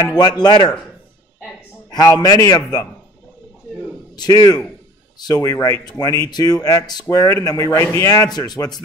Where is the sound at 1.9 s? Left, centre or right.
Left.